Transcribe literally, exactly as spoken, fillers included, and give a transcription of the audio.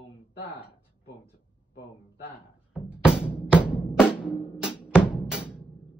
Boom, ta, boom, boom, ta.